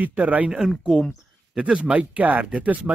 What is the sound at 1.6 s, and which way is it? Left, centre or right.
Speech, right.